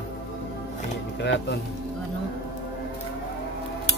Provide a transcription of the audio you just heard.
Ay, keraton. Ano?